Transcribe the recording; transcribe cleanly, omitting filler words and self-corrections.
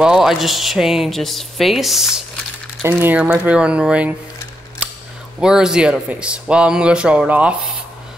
Well, I just changed his face, and you might be wondering, where is the other face? Well, I'm going to show it off.